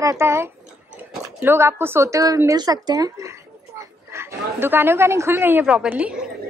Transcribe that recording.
रहता है, लोग आपको सोते हुए भी मिल सकते हैं। दुकानें वुकानें खुल गई हैं प्रॉपरली।